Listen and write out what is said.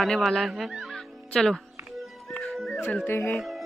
आने वाला है। चलो चलते हैं।